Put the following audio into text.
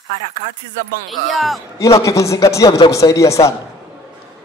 Harakati za Bongo. Ila ukivizingatia vitakusaidia sana.